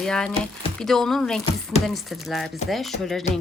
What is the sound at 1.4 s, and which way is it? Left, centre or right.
Speech, centre.